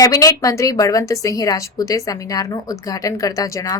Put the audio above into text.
Cabinet મંત્રી બળવંતસિંહ રાજપૂતે સેમિનારનું ઉદ્ઘાટન કરતા જણાવ્યું.